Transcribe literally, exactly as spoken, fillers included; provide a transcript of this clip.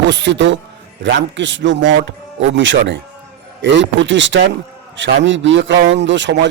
অবস্থিত রামকৃষ্ণ মঠ ও মিশনে। এই প্রতিষ্ঠান স্বামী বিবেকানন্দ সমাজ।